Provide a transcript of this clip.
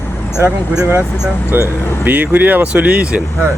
এরকম ঘুরে বেড়াচ্ছি। তা তো বিয়ে করিয়ে আবার চলে গিয়েছেন? হ্যাঁ।